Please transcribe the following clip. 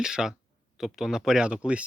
Тобто на порядок листя.